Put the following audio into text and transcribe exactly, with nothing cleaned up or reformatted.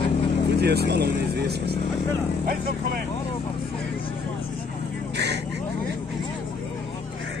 Budi još malo u neizvjesnosti.